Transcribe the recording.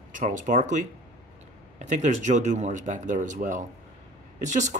Charles Barkley. I think there's Joe Dumars back there as well. It's just